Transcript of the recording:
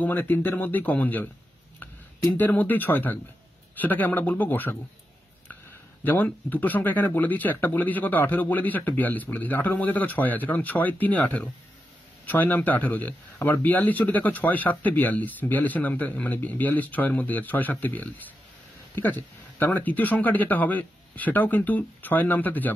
মানে তিনটের মধ্যেই কমন যাবে, তিনটের মধ্যেই 6 থাকবে, সেটাকে আমরা বলবো গসাগু। যেমন দুটো সংখ্যা এখানে বলে দিয়েছে, একটা বলে দিয়েছে কত 18 বলে দিয়েছে, একটা 42 বলে দিয়েছে। 18-র মধ্যে দেখো 6 আছে, কারণ 6 3 18, 6 নামতে 18 যায়। আবার 42 যদি দেখো 6 7 42, 42-এর নামতে মানে 42 6-এর মধ্যে যাচ্ছে, 6 7 42, ঠিক আছে। তার মানে তৃতীয় সংখ্যাটি যেটা হবে সেটাও কিন্তু 6-এর নামটাতে যাবে।